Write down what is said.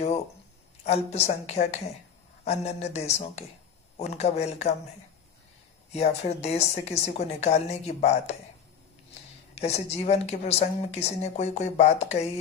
जो अल्पसंख्यक हैं अन्य अन्य देशों के, उनका welcome है, या फिर देश से किसी को निकालने की बात है। ऐसे जीवन के प्रसंग में किसी ने कोई कोई बात कही।